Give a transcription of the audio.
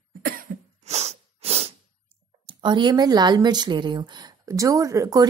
और ये मैं लाल मिर्च ले रही हूँ। जो।